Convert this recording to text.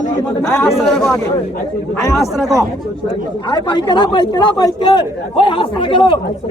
আয় আসতে রাখো আগে, আয় আসতে রাখো, আয় পাইকার, পাইকার, পাইকার, ওই আসতে গেল।